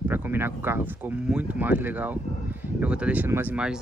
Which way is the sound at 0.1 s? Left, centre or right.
Centre.